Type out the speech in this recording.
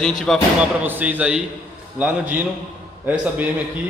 A gente vai filmar pra vocês aí, lá no Dino, essa BM aqui.